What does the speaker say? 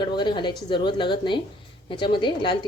वगैरे घालायची जरूरत लागत नाही. ह्याच्यामध्ये लाल.